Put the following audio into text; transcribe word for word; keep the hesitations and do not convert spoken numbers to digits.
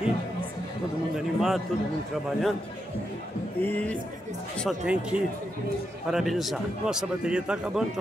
Todo mundo animado, todo mundo trabalhando e só tem que parabenizar. Nossa bateria está acabando.